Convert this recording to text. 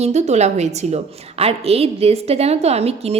কিন্তু তোলা হয়েছিল। আর এই ড্রেসটা জানো তো আমি কিনে।